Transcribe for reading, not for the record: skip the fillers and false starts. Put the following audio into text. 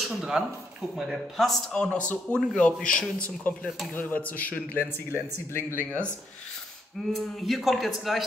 Schon dran. Guck mal, der passt auch noch so unglaublich schön zum kompletten Grill, weil es so schön glänzi, glänzi, bling, bling ist. Hier kommt jetzt gleich